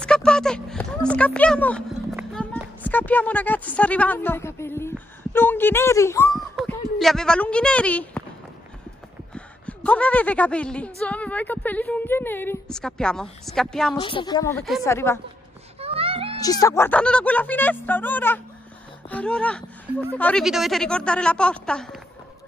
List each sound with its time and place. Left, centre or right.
0.0 s a sound: centre
9.3 s a woman's voice: centre
13.9 s a woman's voice: centre
15.8 s music: centre
16.3 s a woman's voice: centre